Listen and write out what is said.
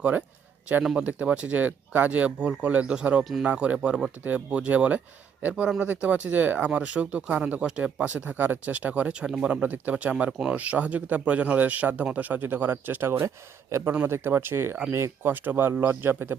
করে। 4 নম্বর দেখতে পাচ্ছি যে কাজে ভুল করলে দোষারোপ না করে পরবর্তীতে বুঝিয়ে বলে। এরপর আমরা দেখতে পাচ্ছি যে আমার সুখ দুঃখ আনন্দ কষ্টে পাশে থাকার চেষ্টা করে। 6 নম্বর আমরা দেখতে পাচ্ছি আমার কোনো সহযোগিতা প্রয়োজন হলে সাধ্যমতো সহযোগিতা করার চেষ্টা করে। এরপর আমরা দেখতে পাচ্ছি আমি কষ্ট বা লজ্জা পেতে